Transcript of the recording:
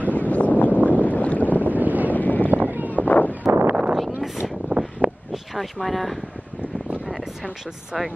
Übrigens, ich kann euch meine Essentials zeigen.